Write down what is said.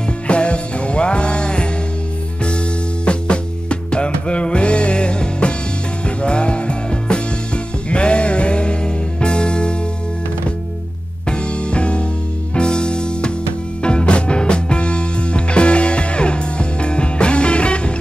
Has no wife, and the wind it cries, Mary.